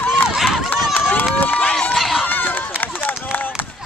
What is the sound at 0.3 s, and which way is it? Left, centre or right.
Run, centre.